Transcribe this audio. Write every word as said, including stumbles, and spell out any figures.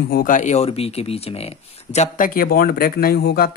होगा ए और बी के बीच में। जब तक ये बॉन्ड ब्रेक नहीं होगा।